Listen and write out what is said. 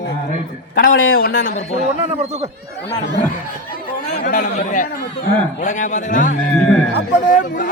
Right. கடவுளே, ஒன்னா number போடும். ஒண்ணா நம்பர் தூக்கு. ஒன்னா நம்பர், ஒன்னா நம்பர். உலக பாத்துக்கலாம். அப்பனே.